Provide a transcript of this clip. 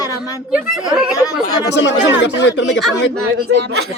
Asa man gapangwit, may gapangwit.